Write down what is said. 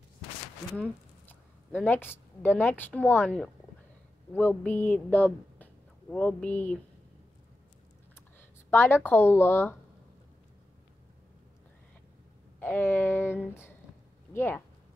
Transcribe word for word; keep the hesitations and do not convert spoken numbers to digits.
Mm-hmm. The next, the next one will be the will be Spider Cola, and yeah.